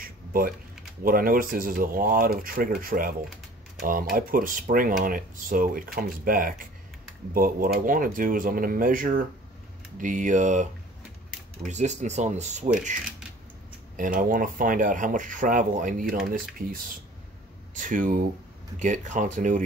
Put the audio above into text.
But what I noticed is there's a lot of trigger travel. I put a spring on it so it comes back. But what I want to do is I'm going to measure the resistance on the switch, and I want to find out how much travel I need on this piece to get continuity.